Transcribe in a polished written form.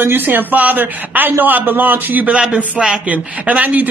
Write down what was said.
And you're saying, Father, I know I belong to you, but I've been slacking, and I need to